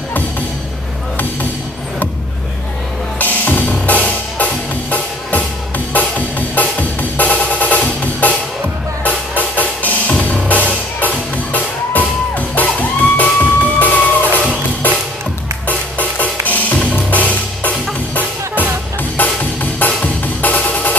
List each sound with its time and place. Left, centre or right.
3.2 s music: left
9.4 s music: left
15.6 s music: left